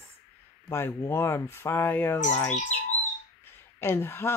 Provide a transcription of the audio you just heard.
by warm firelight, and how.